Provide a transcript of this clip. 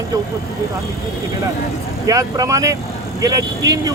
उपस्थितीत हा निषेध केलेला आहे. त्याचप्रमाणे गेल्या 3 दिवस.